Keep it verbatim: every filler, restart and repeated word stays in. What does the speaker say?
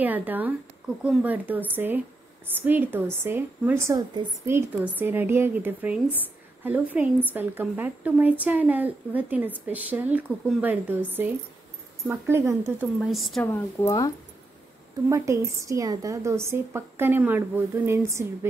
ಆದ cucumber dosa, sweet dosa, ಮುಳ್ಸೌತೆ sweet dosa ರೆಡಿಯಾಗಿದೆ friends. Hello friends, welcome back to my channel. ಇವತ್ತಿನ special cucumber dosa ಮಕ್ಕಳಿಗಂತೂ ತುಂಬ ಇಷ್ಟವಾಗುವ ತುಂಬ ಟೇಸ್ಟಿಯಾದ ದೋಸೆ. ಪಕ್ಕನೆ ಮಾಡ್ಬೋದು, ನೆನೆಸಿಡ್ಬೇಕು.